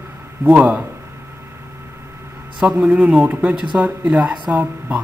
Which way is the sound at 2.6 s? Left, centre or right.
Centre.